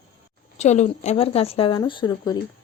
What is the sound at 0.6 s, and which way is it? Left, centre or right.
Speech, left.